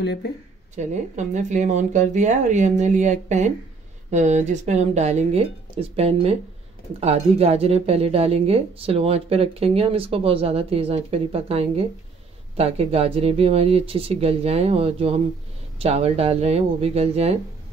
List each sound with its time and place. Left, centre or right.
0.0 s speech: left
0.7 s speech: right